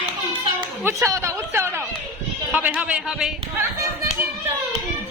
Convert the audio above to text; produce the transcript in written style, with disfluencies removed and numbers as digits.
উৎসাহ দাও, উৎসাহ দাও, হবে হবে হবে।